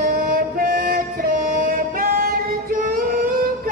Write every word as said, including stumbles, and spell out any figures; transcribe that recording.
Becik.